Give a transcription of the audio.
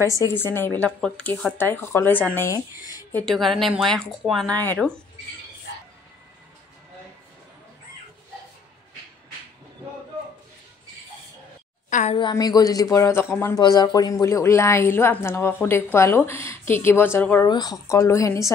পাইছে কিজানি এইবিলাক ক'ত কি খটাই, সকলোৱে জানেই, সেইটো কাৰণে মই একো কোৱা নাই আৰু। আৰু আমি গধূলি পৰত অকণমান বজাৰ কৰিম বুলি ওলাই আহিলোঁ, আপোনালোককো দেখুৱালোঁ কি কি বজাৰ কৰোঁ সকলোখিনি।